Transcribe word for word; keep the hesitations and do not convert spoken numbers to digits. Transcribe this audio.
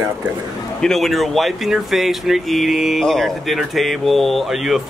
Napkin. You know, when you're wiping your face when you're eating, and you're at the dinner table, are you a